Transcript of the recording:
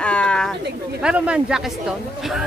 Meron man Jackstone?